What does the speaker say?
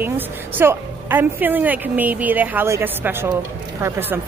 So I'm feeling like maybe they have like a special purpose.